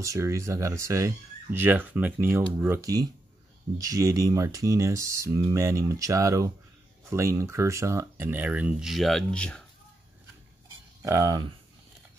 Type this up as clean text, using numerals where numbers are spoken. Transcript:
Series, I gotta say. Jeff McNeil, rookie. J.D. Martinez, Manny Machado, Clayton Kershaw, and Aaron Judge.